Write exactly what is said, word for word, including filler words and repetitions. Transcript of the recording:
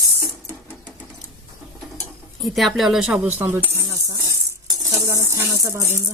इथे आपल्याला शाबूस तांदूळ छान असा साबुदाणा छान असा भाजून.